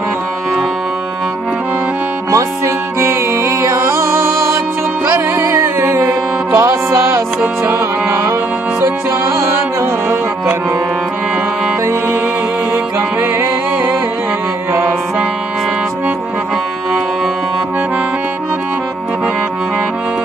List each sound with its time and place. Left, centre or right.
2.3 s music: right
9.8 s music: right
12.7 s music: right